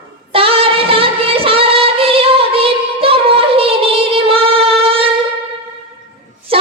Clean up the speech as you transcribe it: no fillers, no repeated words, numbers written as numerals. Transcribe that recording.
তার ডাকে সাড়া দিও দীপ্ত মহিনির্মাণ।